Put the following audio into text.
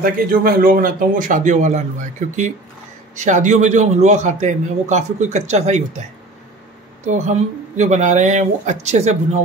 कि जो मैं हलवा बनाता हूँ वो शादियों वाला हलवा है, क्योंकि शादियों में जो हम हलवा खाते हैं ना वो काफ़ी कोई कच्चा सा ही होता है। तो हम जो बना रहे हैं वो अच्छे से भुना।